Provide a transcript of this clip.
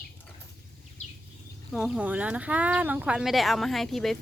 โมโหแล้วนะคะ น้องขวัญไม่ได้เอามาให้พี่ใบ